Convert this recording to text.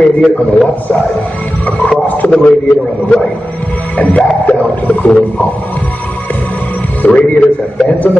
Radiator on the left side, across to the radiator on the right, and back down to the cooling pump. The radiators have fans on the